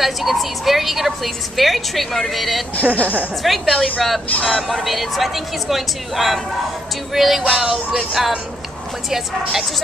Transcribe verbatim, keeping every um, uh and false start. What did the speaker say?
As you can see, he's very eager to please. He's very treat motivated. He's very belly rub uh, motivated. So I think he's going to um, do really well with um, once he has exercise.